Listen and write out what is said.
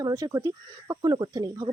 মানুষের ক্ষতি কখনো করতে নেই। ভগবান।